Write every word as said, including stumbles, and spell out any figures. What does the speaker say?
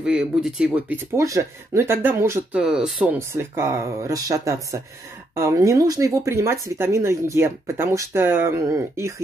Вы будете его пить позже, ну и тогда может сон слегка расшататься. Не нужно его принимать с витамином Е, потому что их